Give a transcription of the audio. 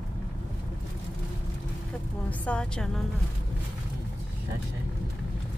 Cái buồn sao cho nó nè. Sai sai.